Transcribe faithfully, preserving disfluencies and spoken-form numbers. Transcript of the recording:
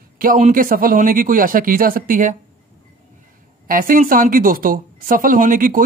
क्या उनके सफल होने की कोई आशा की जा सकती है? ऐसे इंसान की दोस्तों सफल होने की कोई।